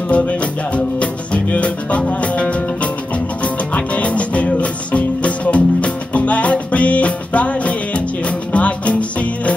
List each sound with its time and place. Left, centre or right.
0.1 s music: left